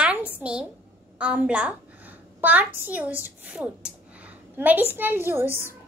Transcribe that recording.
Plant's name Amla. Parts used fruit. Medicinal use.